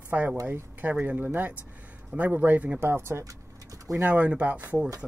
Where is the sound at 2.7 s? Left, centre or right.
Right.